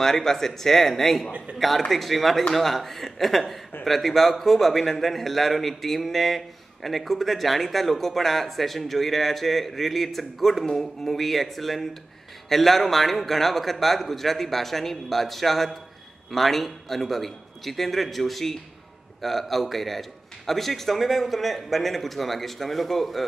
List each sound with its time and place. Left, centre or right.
0.0 s speech: centre
1.5 s a man's voice: right
1.9 s a man's voice: centre